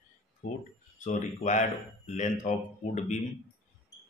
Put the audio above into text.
foot. So required length of wood beam.